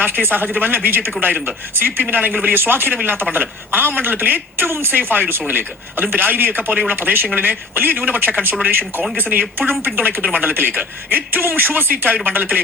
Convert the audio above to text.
രാഷ്ട്രീയ സാഹചര്യമല്ല BJPക്ക് ഉണ്ടായിരുന്നത്. CPM-നാണെങ്കിൽ വലിയ സ്വാധീനമില്ലാത്ത മണ്ഡലം. ആ മണ്ഡലത്തിൽ ഏറ്റവും സേഫ് ആയ ഒരു സോണിലേക്ക്, അതും പിരായിരിയൊക്കെ പോലെയുള്ള പ്രദേശങ്ങളിലെ വലിയ ന്യൂനപക്ഷ കൺസോളിഡേഷൻ കോൺഗ്രസിനെ എപ്പോഴും പിന്തുണയ്ക്കുന്ന ഒരു മണ്ഡലത്തിലേക്ക്, ഏറ്റവും ഷുവർ സീറ്റായ ഒരു മണ്ഡലത്തിലേക്ക്.